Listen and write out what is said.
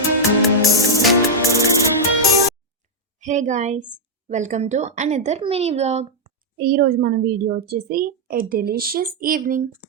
Hey guys, welcome to another mini vlog. ఈరోజు మన video వచ్చేసి ఏ డెలిషియస్ ఈవినింగ్.